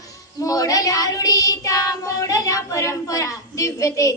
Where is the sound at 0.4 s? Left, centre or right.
Left.